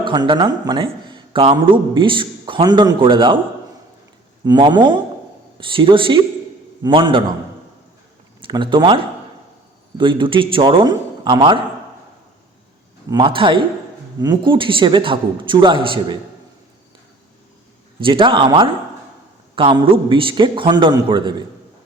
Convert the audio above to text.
খণ্ডনং মানে কামরূপ বিষ খণ্ডন করে দাও, মম শিরসি মণ্ডনং মানে তোমার ওই দুটি চরণ আমার মাথায় মুকুট হিসেবে থাকুক, চূড়া হিসেবে, যেটা আমার কামরূপ বিষকে খণ্ডন করে দেবে।